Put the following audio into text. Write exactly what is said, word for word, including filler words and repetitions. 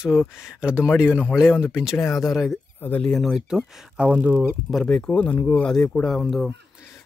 ರದ್ದು ಮಾಡಿ ಏನು ಹೊಳೆಯ ಒಂದು ಪಿಂಚಣಿ ಆಧಾರ ಅದಲ್ಲಿ ಏನೋ ಇತ್ತು, ಆ ಒಂದು ಬರಬೇಕು. ನನಗೂ ಅದೇ ಕೂಡ ಒಂದು.